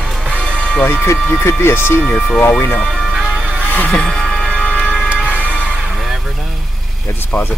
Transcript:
Well, you could be a senior for all we know. Never know. Yeah, just pause it.